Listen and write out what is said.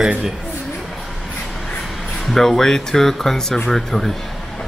여기 The Way to Conservatory.